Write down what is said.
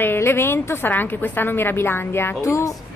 L'evento sarà anche quest'anno Mirabilandia. Tu